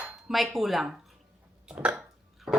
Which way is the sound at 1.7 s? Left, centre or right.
Right.